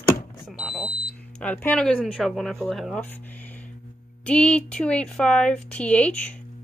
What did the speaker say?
It's the model. The panel goes in trouble when I pull the head off. D285TH.